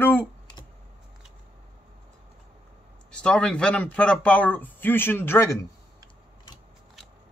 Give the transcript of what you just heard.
Starving Venom Predapower Fusion Dragon.